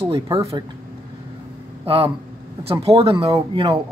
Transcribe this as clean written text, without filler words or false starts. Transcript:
Absolutely perfect. It's important though, you know,